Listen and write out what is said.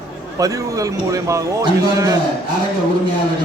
பதிவுகள் மூலியமாகவோ இல்லை. அரங்க உரிமையாளர்கள்.